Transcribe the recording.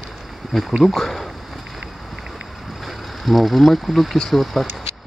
Майкудук. Новый Майкудук, если вот так.